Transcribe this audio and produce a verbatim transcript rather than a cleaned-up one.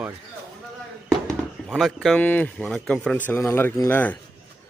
வணக்கம் வணக்கம் ஃப்ரெண்ட்ஸ், எல்லாம் நல்லா இருக்கீங்களா?